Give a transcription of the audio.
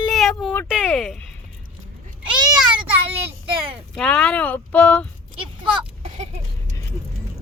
Pot. ഈയാണ് തള്ളിയിട്ട്. ഞാനോ? ഇപ്പോ? ഇപ്പൊ.